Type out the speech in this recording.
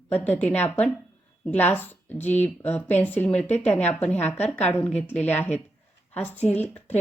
पद्धतीने आपण ग्लास जी पेन्सिल मिळते त्याने आपण हे आकार काढून घेतलेले आहेत. हा सिल्क थ्रेड.